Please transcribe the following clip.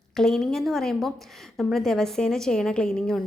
Cleaning എന്ന് പറയുമ്പോൾ നമ്മൾ ദിവസേന ചെയ്യണ ക്ലീനിങ് ഉണ്ട്.